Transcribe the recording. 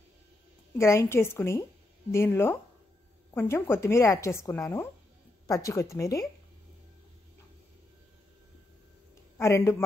Grind చేసుకుని దీనిలో కొంచెం కొత్తిమీర యాడ్ చేసుకున్నాను, పచ్చి కొత్తిమీర. ఆ రెండు.